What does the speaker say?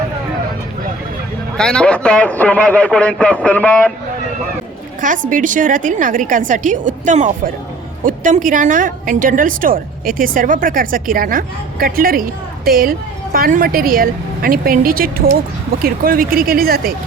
काय नाव? वस्ताद सोमा गायकवाड यांचा सन्मान. खास बीड शहरातील नागरिकांसाठी उत्तम ऑफर. उत्तम किराणा and general store येथे सर्व प्रकारचा किराणा, कटलरी, तेल, पान मटेरियल आणि पेंडीचे ठोक व किरकोळ विक्री केली जाते.